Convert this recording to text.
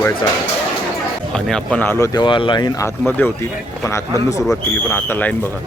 व्हायचा आहे. आणि आपण आलो तेव्हा लाईन आतमध्ये होती, पण आतमधून सुरुवात केली, पण आता लाईन बघा.